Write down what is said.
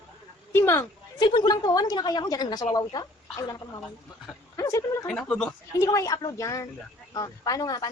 Timang, cellphone ko lang to. Anong kinakaya mo dyan? Ano, nasa Wowowee ka? Ay, wala na palang Wowowee. Ano, cellphone mo lang ka? Ay, na-upload mo. Hindi ko mai-upload yan. Hindi. Oh, paano nga? Paano?